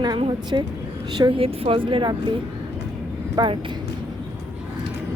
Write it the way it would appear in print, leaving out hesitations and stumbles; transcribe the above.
নাম হচ্ছে শহীদ ফজলে রাব্বি পার্ক।